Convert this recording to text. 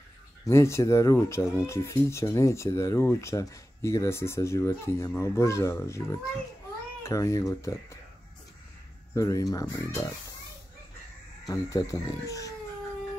Neće da ruča, znači Fićo neće da ruča, igra se sa životinjama, obožava životinje, kao njegov tata. Dobro, i mama i baba, ali tata najviše.